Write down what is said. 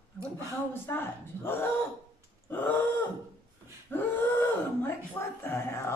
What the hell was that? Oh, oh, oh. I'm like, what the hell?